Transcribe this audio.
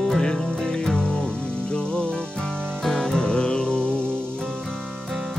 In the arms of my Lord.